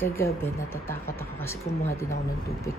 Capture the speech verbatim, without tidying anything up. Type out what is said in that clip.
Kagabi, natatakot ako kasi kumuha din ako ng tubig.